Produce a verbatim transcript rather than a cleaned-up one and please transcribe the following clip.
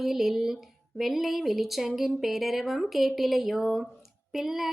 கோயிலில் வெள்ளை விழிச்சங்கின் பேரரவம் கேட்டிலையோ? பிள்ளை.